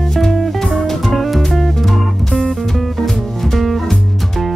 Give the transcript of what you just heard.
(no speech)